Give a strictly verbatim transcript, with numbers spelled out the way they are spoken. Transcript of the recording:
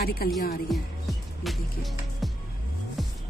सारी कलियां आ रही हैं, ये देखिए।